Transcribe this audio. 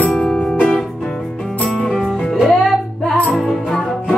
Everybody got a